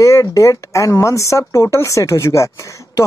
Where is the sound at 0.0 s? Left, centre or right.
Left.